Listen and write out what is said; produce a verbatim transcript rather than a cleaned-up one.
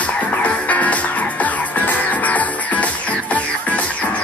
(no speech)